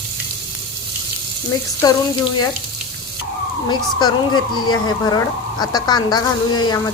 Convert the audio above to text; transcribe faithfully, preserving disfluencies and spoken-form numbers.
Mix करून घेऊयात. Mix करून घेतलेली आहे भरड. आता कांदा घालूया यामध्ये.